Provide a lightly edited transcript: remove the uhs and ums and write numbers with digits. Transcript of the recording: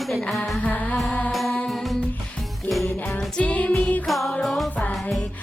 เป็นอาหาร Green algae มีคลอโรไฟล์